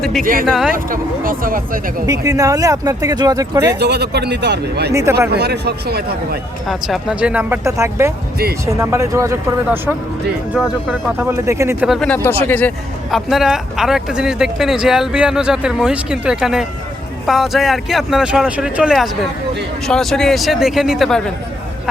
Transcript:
বিক্রি না হয়, বাচ্চা বাচ্চাই দেখাবো। বিক্রি না হলে আপনার থেকে যোগাযোগ করে যোগাযোগ করে নিতে পারবে ভাই। নিতে পারবে। খামারে সব সময় থাকে ভাই। আচ্ছা, আপনার যে নাম্বারটা থাকবে সেই নাম্বারে যোগাযোগ করবে দর্শক, যোগাযোগ করে কথা বলে দেখে নিতে পারবেন। আর দর্শক, এই যে আপনারা আরও একটা জিনিস দেখবেন, এই যে অ্যালবিয়ানো জাতের মহিষ কিন্তু এখানে পাওয়া যায় আর কি। আপনারা সরাসরি চলে আসবেন, সরাসরি এসে দেখে নিতে পারবেন।